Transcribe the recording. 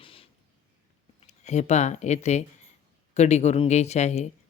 हे पहा, येथे कढी करून घ्यायची आहे.